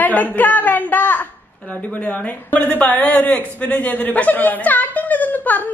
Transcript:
വേണ്ട, അടിപൊളിയാണ്. നമ്മളിത് പഴയ ഒരു എക്സ്പീരിയൻസ് ചെയ്തൊരു പെട്രോൾ ആണ്.